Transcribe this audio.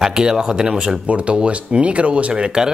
Aquí debajo tenemos el puerto micro USB de carga.